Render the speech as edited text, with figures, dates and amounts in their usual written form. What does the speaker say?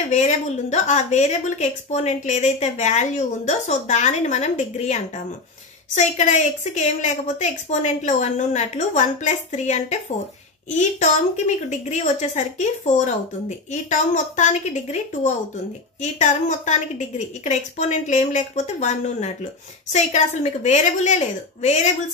Variable ఉందో ఆ వేరియబుల్కి ఎక్స్పోనెంట్లు ఏదైతే వాల్యూ ఉందో సో దానిని మనం డిగ్రీ అంటాము. సో ఇక్కడ ఎక్స్కి ఏం లేకపోతే ఎక్స్పోనెంట్లో 1 ఉన్నట్లు, 1 + 3 అంటే 4. ఈ టర్మ్కి మీకు డిగ్రీ వచ్చేసరికి 4 అవుతుంది. ఈ టర్మ్ మొత్తానికి డిగ్రీ 2 అవుతుంది. ఈ టర్మ్ మొత్తానికి డిగ్రీ ఇక్కడ ఎక్స్పోనెంట్లు ఏం లేకపోతే 1 ఉన్నట్లు. సో ఇక్కడ అసలు మీకు వేరియబులే లేదు, వేరియబుల్స్.